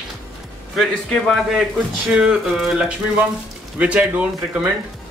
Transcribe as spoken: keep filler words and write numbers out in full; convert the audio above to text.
फिर इसके बाद है कुछ Lakshmi bomb, which I don't recommend.